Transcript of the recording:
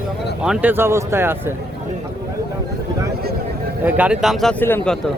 অনটেজ অবস্থায় আছে। গাড়ির দাম চাচ্ছিলেন কত?